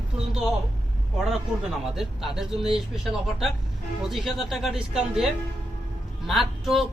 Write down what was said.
পর্যন্ত অর্ডার করবেন আমাদের, তাদের জন্য এই স্পেশাল অফারটা 25,000 টাকা ডিসকাউন্ট দিয়ে মাত্র।